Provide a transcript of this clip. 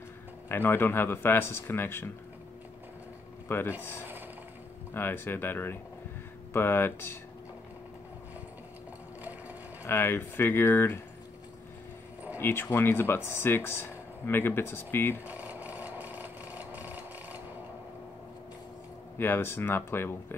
I know I don't have the fastest connection, but it's, I said that already. But I figured each one needs about 6 megabits of speed. Yeah, this is not playable.